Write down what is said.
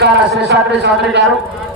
శేషాద్రి చౌదరి గారు.